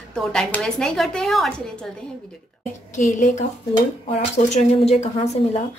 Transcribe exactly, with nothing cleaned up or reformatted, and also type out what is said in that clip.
तो टाइम को वेस्ट नहीं करते हैं और चलिए चलते हैं वीडियो की तरफ। केले का फूल, और आप सोच रहे होंगे मुझे कहाँ से मिला।